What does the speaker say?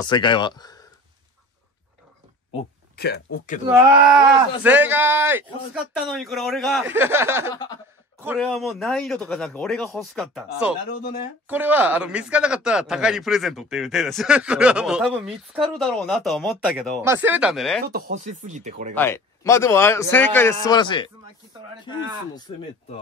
正解は。オッケー、オッケー。うわー、正解。欲しかったのに、これ俺が。これはもう難易度とかじゃなくて、俺が欲しかった。そう。なるほどね。これは、見つからなかったら高いにプレゼントっていう体です。これはもう。多分見つかるだろうなとは思ったけど。まあ、攻めたんでね。ちょっと欲しすぎて、これが。はい。まあでも、正解です。素晴らしい。ケースも攻めた。